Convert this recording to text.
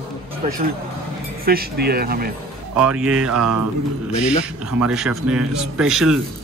Special fish दी है हमें। और ये हमारे शेफ़ ने स्पेशल।